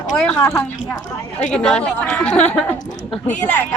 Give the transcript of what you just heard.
โอ้ยมาทางนี้อ่ะ ไอ้กินน้อย นี่แหละ